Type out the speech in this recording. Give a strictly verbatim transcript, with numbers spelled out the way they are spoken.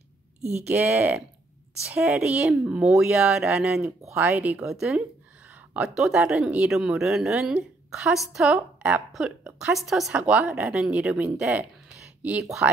이게 체리모야라는 과일이거든. 어, 또 다른 이름으로는 custard apple, 카스터 사과라는 이름인데 이 과일.